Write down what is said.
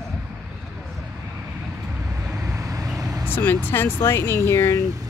Some intense lightning here in